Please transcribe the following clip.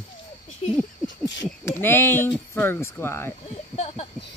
Name Ferg Squad.